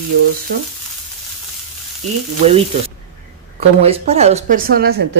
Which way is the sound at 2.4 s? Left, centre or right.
Centre.